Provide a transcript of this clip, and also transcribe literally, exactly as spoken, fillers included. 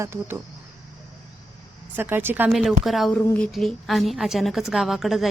जात होतो. सकाळची कामे लवकर आवरून घेतली आणि अचानकच गावाकडं जायचं.